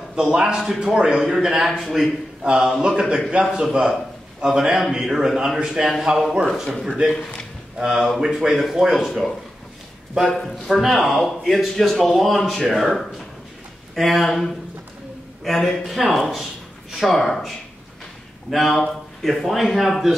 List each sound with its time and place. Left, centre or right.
0.1 s a man's voice: centre
1.7 s speech: centre
2.4 s a man's voice: centre
7.1 s a man's voice: centre
8.2 s a man's voice: centre
10.3 s speech: centre
15.4 s speech: centre
18.5 s speech: centre